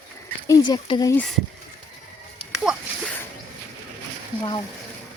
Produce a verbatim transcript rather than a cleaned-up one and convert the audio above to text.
এই যে একটা গাইস, ওয়াও।